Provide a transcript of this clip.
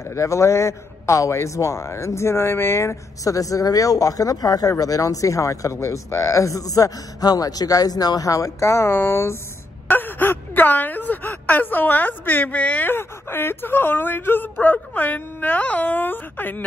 Competitively always won. Do you know what I mean? So this is gonna be a walk in the park. I really don't see how I could lose this. I'll let you guys know how it goes. Guys, SOS, baby. I totally just broke my nose. I know.